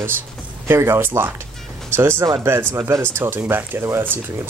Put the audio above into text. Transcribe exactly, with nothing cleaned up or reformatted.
Here we go, it's locked. So this is on my bed, so my bed is tilting back the other way. Let's see if we can